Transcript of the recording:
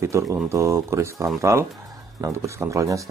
Fitur untuk cruise control. Nah, untuk cruise controlnya.